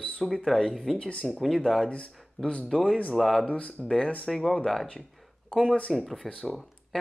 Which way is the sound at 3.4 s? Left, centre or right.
Left.